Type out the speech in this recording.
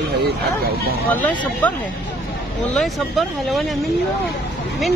إيه الحاجة أمها؟ والله يصبرها، والله يصبرها. لو أنا منه.